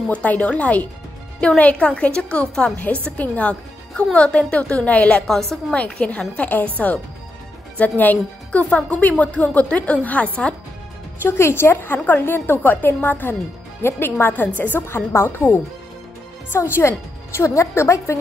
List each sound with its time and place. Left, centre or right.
0.1 s a woman's voice: left
5.2 s a woman's voice: centre
5.9 s a woman's voice: centre
7.8 s a woman's voice: left
11.2 s a woman's voice: left
17.4 s a woman's voice: left